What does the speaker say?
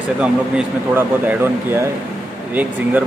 वैसे तो हम लोग ने इसमें थोड़ा बहुत ऐड ऑन किया है, एक जिंगर।